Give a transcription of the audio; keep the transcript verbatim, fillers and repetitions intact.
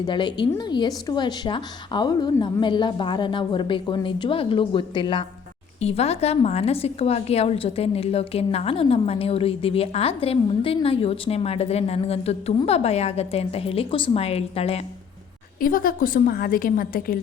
ಇದ್ದಾಳೆ. ಇನ್ನು ಎಷ್ಟು ವರ್ಷ ಅವಳು ನಮ್ಮೆಲ್ಲ ಭಾರನ ಹೊರಬೇಕು ನಿಜವಾಗ್ಲೂ ಗೊತ್ತಿಲ್ಲ. ಇವಾಗ ಮಾನಸಿಕವಾಗಿ ಅವಳ ಜೊತೆ ನಿಲ್ಲೋಕೆ ನಾನು ನಮ್ಮ ಮನೆಯವರು ಇದ್ದೀವಿ, ಆದರೆ ಮುಂದಿನ ಯೋಚನೆ ಮಾಡಿದ್ರೆ ನನಗಂತೂ ತುಂಬ ಭಯ ಆಗತ್ತೆ ಅಂತ ಹೇಳಿ ಕುಸುಮ ಹೇಳ್ತಾಳೆ. ಇವಾಗ ಕುಸುಮ ಆದಿಗೆ ಮತ್ತೆ ಕೇಳ್ತಾಳೆ.